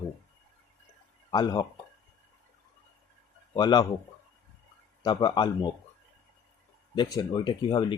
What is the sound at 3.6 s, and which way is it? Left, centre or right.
Speech, centre.